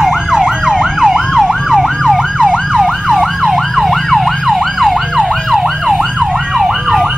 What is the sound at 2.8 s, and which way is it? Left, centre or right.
Emergency vehicle, centre.